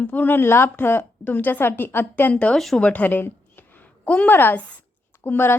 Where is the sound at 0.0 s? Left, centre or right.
Left.